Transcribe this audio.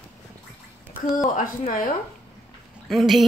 그거 아시나요? 네.